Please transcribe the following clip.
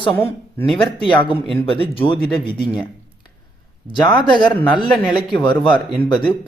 தோஷமும் நிவர்த்தியாகும் என்பது ஜோதிட விதிங்க. ஜாதகர் நல்ல நிலைக்கு வருவார் என்பது.